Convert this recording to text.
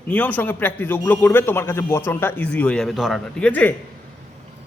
নিয়ম সঙ্গে প্র্যাকটিস ওগুলো করবে, তোমার কাছে বচনটা ইজি হয়ে যাবে ধরাটা, ঠিক আছে?